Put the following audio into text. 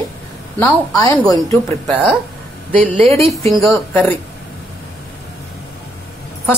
Now I am going to prepare the lady finger curry. First